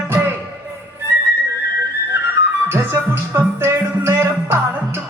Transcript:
ദശപുഷ്പം തേടും നേരം പാടത്തു.